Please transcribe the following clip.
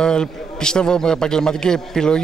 Πιστεύω με επαγγελματική επιλογή.